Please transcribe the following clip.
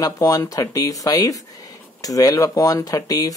Upon 35, 12 upon 35।